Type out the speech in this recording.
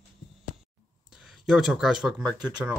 Yo, what's up guys, welcome back to the channel.